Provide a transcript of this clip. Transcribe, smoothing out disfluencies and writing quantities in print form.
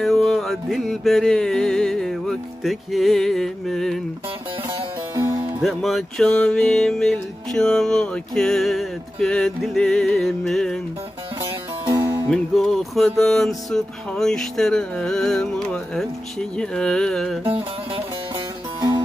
Wa dilberê wek tekê min. Dema çavê min çava ket pe dilê min. Min go Xwedan subhan ji te re ma ev çi ye?